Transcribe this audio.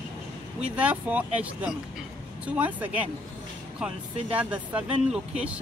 We therefore urge them to once again consider the seven locations.